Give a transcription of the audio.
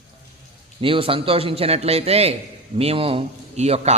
నీవు సంతోషించినట్లయితే మేము ఈ యొక్క